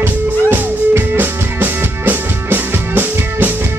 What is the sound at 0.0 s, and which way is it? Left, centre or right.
Music, right.